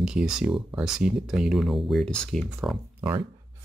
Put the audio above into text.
In case you are seeing it and you don't know where this came from. All right.